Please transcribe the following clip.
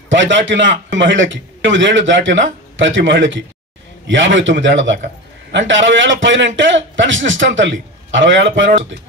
10 దాటిన మహిళకి, 8 ఏళ్ళు దాటిన ప్రతి మహిళకి 59 ఏళ్ల దాకా, అంటే 60 ఏళ్ల పైన అంటే పెన్షన్ ఇస్తాను తల్లి, 60 ఏళ్ల పైన వస్తుంది.